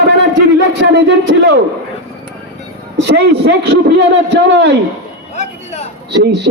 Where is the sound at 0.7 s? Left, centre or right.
Right.